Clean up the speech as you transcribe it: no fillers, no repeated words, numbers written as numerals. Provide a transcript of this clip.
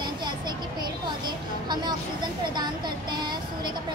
हैं, जैसे कि पेड़ पौधे हमें ऑक्सीजन प्रदान करते हैं, सूर्य का।